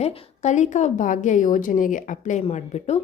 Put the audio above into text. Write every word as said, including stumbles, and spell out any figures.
ಕಲಿಕಾ ಭಾಗ್ಯ ಯೋಜನೆಗೆ ಅಪ್ಲೈ ಮಾಡಿಬಿಟ್ಟು.